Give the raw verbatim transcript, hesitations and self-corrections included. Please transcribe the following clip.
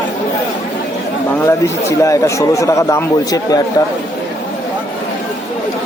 বাংলাদেশি চিলা, এটা ষোলোশো টাকা দাম বলছে পেয়ারটার।